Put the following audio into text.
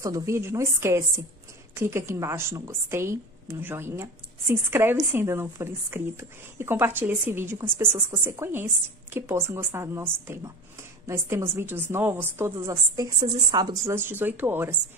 Gostou do vídeo? Não esquece, clica aqui embaixo no gostei, no joinha, se inscreve se ainda não for inscrito e compartilha esse vídeo com as pessoas que você conhece, que possam gostar do nosso tema. Nós temos vídeos novos todas as terças e sábados às 18 horas.